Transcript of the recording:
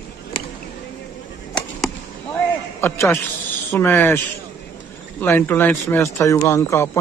अच्छा smash, line to line smash था युगांक का।